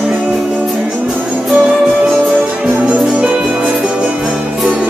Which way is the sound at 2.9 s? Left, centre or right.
Right.